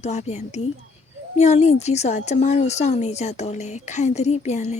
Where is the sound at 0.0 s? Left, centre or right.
Left.